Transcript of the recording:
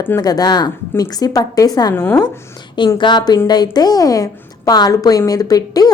కదా, మిక్సీ పట్టేశాను. ఇంకా పిండి అయితే పాలు పొయ్యి మీద పెట్టి.